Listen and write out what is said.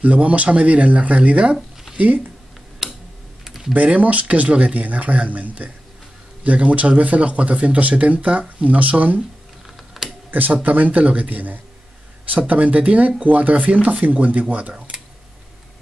Lo vamos a medir en la realidad y veremos qué es lo que tiene realmente, ya que muchas veces los 470 no son exactamente lo que tiene. Exactamente tiene 454.